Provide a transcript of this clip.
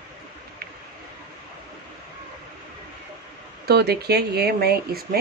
तो देखिए ये मैं इसमें।